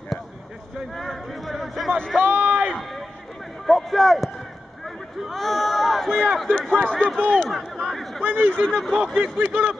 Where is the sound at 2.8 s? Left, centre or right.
Centre.